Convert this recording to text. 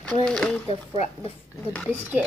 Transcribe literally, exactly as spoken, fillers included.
When I ate the fr- the, the biscuit.